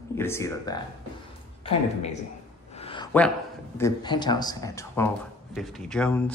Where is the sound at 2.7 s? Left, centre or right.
Centre.